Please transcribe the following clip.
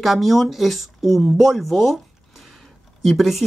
Camión es un Volvo y